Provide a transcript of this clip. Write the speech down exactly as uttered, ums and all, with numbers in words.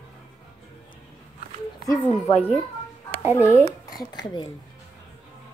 Si vous le voyez, elle est très très belle.